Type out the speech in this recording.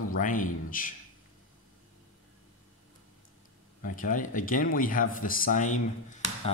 Range. Okay, again we have the same